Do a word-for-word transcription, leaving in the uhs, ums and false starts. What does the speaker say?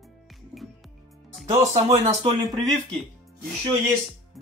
До самой настольной прививки еще есть.